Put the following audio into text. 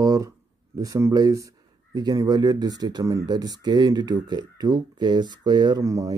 Or this implies we can evaluate this determinant, that is k into 2k, 2k square.